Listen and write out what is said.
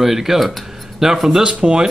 Ready to go. Now from this point,